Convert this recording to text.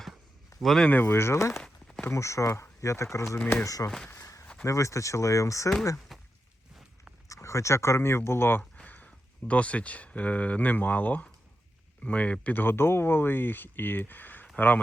Вони не вижили, тому що, я так розумію, що не вистачило їм сили. Хоча кормів було досить немало. Ми підгодовували їх і рами.